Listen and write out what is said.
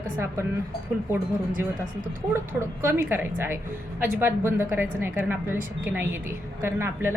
कसं आपण फुल पोट भरून जेवत असेल तर थोडं थोडं कमी करायचं आहे, अजिबात बंद करायचं नाही, कारण आपल्याला शक्य नाही आहे ते, कारण आपल्याला.